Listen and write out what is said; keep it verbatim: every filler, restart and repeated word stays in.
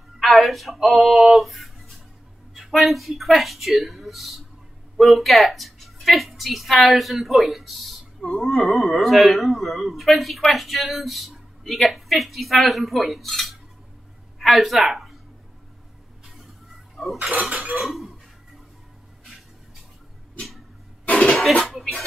Out of twenty questions will get fifty thousand points. So twenty questions, you get fifty thousand points. How's that? This will be